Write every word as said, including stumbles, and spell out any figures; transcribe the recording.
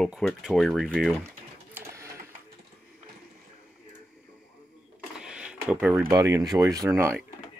Quick toy review. Hope everybody enjoys their night.